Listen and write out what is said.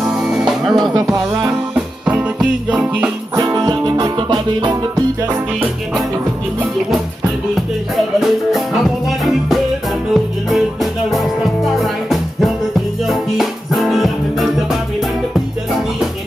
Rastafari, I'm the King of Kings, and the other of Babylon, the Peter King, and I see me you want every day. I'm on my knees, I know you live in a Rastafari. I'm the King of Kings, and the other of Babylon, the Peter King.